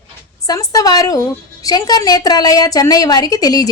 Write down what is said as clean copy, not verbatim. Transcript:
సంస్థ వారు శంకర నేత్రాలయ చెన్నై వారికి తెలియజేశారు.